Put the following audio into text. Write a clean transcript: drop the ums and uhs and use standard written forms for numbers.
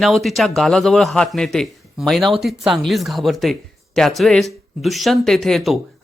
मैनावतीच्या गालाजवळ हात नेते. मैनावती चांगलीच घाबरते. त्याच वेळेस दुष्यंत तेथे येतो.